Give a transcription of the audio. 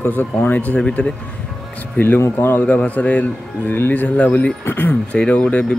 କ'ଣ ହେଇଛି ସେ ଭିତରେ, ଫିଲ୍ମ କ'ଣ ଅଲଗା ଭାଷାରେ ରିଲିଜ୍ ହେଲା ବୋଲି ସେଇଟା ଗୋଟେ ବି।